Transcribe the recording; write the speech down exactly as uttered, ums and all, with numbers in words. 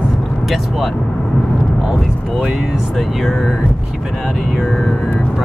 Guess what? All these boys that you're keeping out of your